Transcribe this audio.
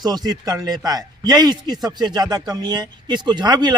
शोषित कर लेता है। यही इसकी सबसे ज़्यादा कमी है कि इसको जहाँ भी।